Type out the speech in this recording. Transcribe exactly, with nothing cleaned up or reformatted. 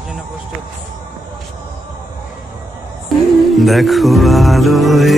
জন্য প্রস্তুত। দেখো আলোয়।